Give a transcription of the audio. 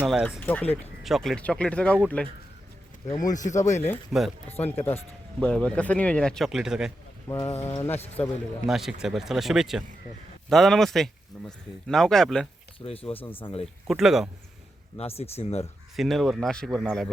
आलाय आज? Chocolate. Chocolate. चॉकलेटचं गाव कुठलं आहे? मुळशीचा बैल आहे. सोनक्यात असतो. बरं बरं कसं नियोजन आहे चॉकलेटचं काय? मग नाशिकचा बैल आहे. नाशिकचं. बरं, चला, शुभेच्छा. दादा नमस्ते. नमस्ते. नाव काय आपलं? सुरेश वसंत सांगळे. कुठलं गाव? नाशिक, सिन्नर. सिन्नरवर, नाशिकवर आलाय.